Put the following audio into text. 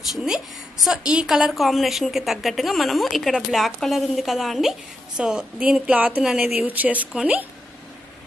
వచ్చింది. సో ఈ కలర్ కాంబినేషన్కి తగ్గట్టుగా మనము ఇక్కడ బ్లాక్ కలర్ ఉంది కదా అండి, సో దీని క్లాత్ అనేది యూజ్ చేసుకొని.